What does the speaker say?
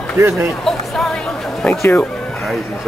Excuse me. Oh, sorry. Thank you.